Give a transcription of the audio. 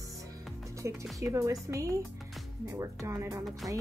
To take to Cuba with me, and I worked on it on the plane.